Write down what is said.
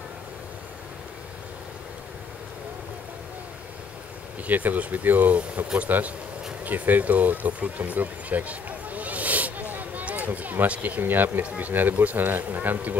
Είχε έρθει από το σπίτι ο Κώστας και φέρει το φρούτο το μικρό που έχει φτιάξει. Τον δοκιμάσει και έχει μια άπνοια στην πισίνα, δεν μπορούσα να κάνω τίποτα.